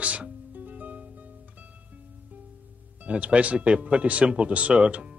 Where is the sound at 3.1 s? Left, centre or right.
Right.